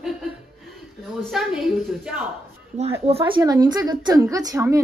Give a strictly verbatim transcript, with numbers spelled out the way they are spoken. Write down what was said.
我下面有酒窖。哇，我发现了，您这个整个墙面。